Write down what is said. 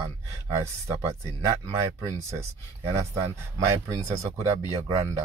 Or Sister Patsy, not my princess. You understand? My princess coulda be your granddaughter.